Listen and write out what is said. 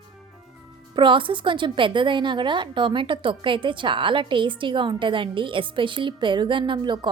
Process కొంచెం పెద్దదైనా కూడా టొమాటో తొక్కు అయితే చాలా టేస్టీగా ఉంటుందండి. ఎస్పెషల్లీ పెరుగన్నంలో.